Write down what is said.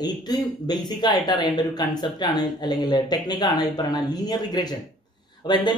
ഏറ്റവും ബേസിക് ആയിട്ട് അറിയേണ്ട ഒരു കൺസെപ്റ്റ് ആണ് അല്ലെങ്കിൽ ടെക്നിക്കാണ് ഈ പറയുന്ന ലീനിയർ റിഗ്രഷൻ. അപ്പൊ എന്തായാലും.